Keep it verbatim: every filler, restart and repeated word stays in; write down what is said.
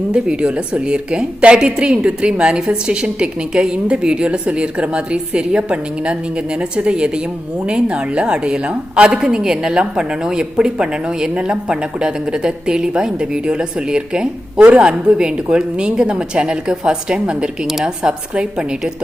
இந்த வீடியோல சொல்லியிருக்கேன். Thirty three into three manifestation டெக்னிக்கை இந்த வீடியோல சொல்லியிருக்கிற மாதிரி சரியா பண்ணீங்கன்னா நீங்க நினைச்சதை எதையும் மூணே நாள்ல அடையலாம். அதுக்கு நீங்க என்னெல்லாம் பண்ணணும், எப்படி பண்ணணும், என்னெல்லாம் பண்ணக்கூடாதுங்கிறத தெளிவா இந்த வீடியோல சொல்லியிருக்கேன். ஒரு அன்பு வேண்டுகோள், நீங்க நம்ம சேனலுக்கு ஃபர்ஸ்ட் டைம் வந்திருக்கீங்கன்னா சப்ஸ்கிரைப் பண்ணிட்டு.